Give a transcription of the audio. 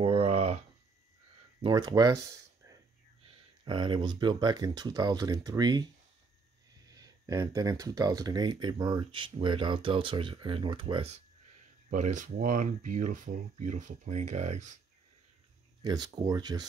For Northwest, and it was built back in 2003. And then in 2008, they merged with Delta and Northwest. But it's one beautiful, beautiful plane, guys. It's gorgeous.